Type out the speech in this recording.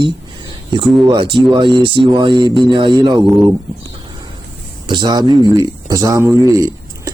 ယခုဘဝကြီးပွားရေးစီးပွားရေးပညာရေးလောက်ကိုပဇာပြု၍ပဇာမူ၍